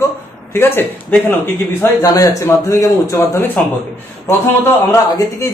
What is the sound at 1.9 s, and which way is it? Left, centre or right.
A man's voice, left.